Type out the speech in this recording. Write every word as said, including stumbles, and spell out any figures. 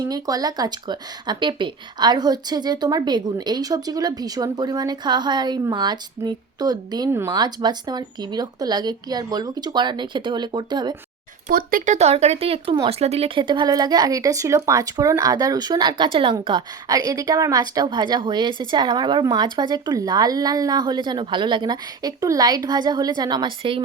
ঝিঙে, কলা, কাঁচকলা, পেঁপে আর হচ্ছে যে তোমার বেগুন, এই সবজিগুলো ভীষণ পরিমাণে খাওয়া হয়। আর এই মাছ নিত্য দিন মাছ বাছতে আমার কী বিরক্ত লাগে, কী আর বলবো, কিছু করার নেই, খেতে হলে করতে হবে। প্রত্যেকটা তরকারিতেই একটু মশলা দিলে খেতে ভালো লাগে। আর এটা ছিল পাঁচফোড়ন, আদা, রসুন আর কাঁচা লঙ্কা। আর এদিকে আমার মাছটাও ভাজা হয়ে এসেছে। আর আমার আবার মাছ ভাজা একটু লাল লাল না হলে যেন ভালো লাগে না, একটু লাইট ভাজা হলে যেন আমার সেই।